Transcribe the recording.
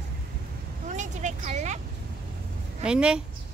우리 집에 갈래? 있네.